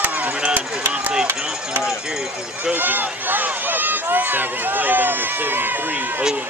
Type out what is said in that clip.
Number 9, Trevante Johnson on the carry for the Trojans. Tackled on the play by number 73, Owen.